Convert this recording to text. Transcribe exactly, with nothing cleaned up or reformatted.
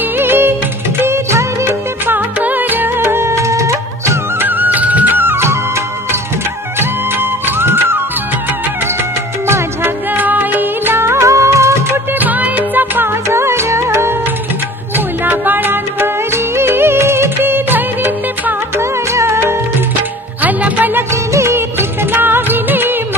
ती धरीत पाखर. माझ्या गाईला कुठे मायचा पाझर, मुला बाळांवरी ती धरीत पाखर. अलबल केली तित लाविली.